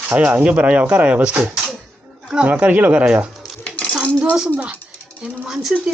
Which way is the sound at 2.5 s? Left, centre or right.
Right.